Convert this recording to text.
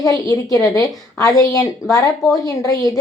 இருக்கிறது. அதை என் வரப்போகின்ற.